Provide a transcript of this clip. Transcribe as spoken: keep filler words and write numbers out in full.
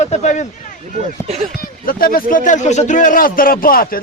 Тебе він. За тебе Складенко вже другий раз дорабатує.